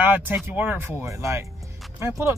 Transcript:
I'll take your word for it. Like, man, pull up.